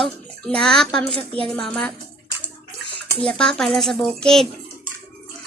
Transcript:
Naa pa mi sa tiyan ni Mama. Sila Papa nasa bukid.